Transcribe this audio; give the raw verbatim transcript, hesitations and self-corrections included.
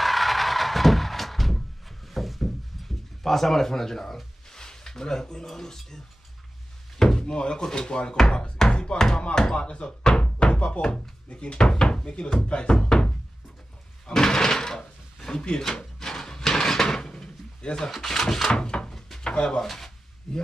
Pass that money from the general. But like, we know still. No, you cut out one little part. See part one mark part that's up. When you pop out, make it make it just slice. I'm you pay for it. Yes, sir. Fireball.